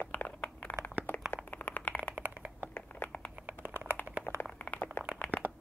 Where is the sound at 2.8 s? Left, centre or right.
Left.